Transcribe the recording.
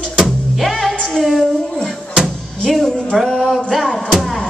Yeah, it's new. You broke that glass.